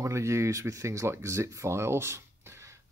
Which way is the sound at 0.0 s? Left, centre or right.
Right.